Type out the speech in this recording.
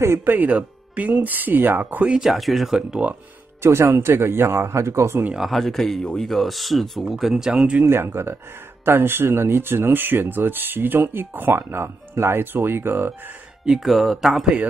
配备的兵器呀、盔甲却是很多，就像这个一样啊，它就告诉你啊，它是可以有一个士卒跟将军两个的，但是呢，你只能选择其中一款呢来做一个搭配。